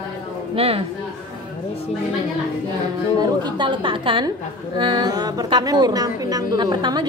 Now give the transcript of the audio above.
Nah, baru sini. Ya, baru kita letakkan Pertama kapur. Pinang-pinang dulu. Nah, pertama.